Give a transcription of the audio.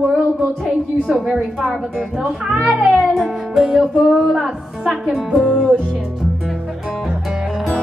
World will take you so very far, but there's no hiding when you're full of sucking bullshit.